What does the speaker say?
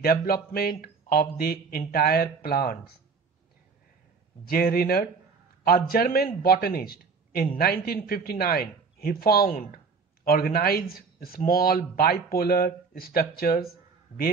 Development of the entire plants. J. Reinert, a German botanist, in 1959, he found organized small bipolar structures.